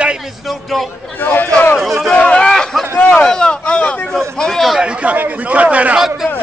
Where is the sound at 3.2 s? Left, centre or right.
Centre.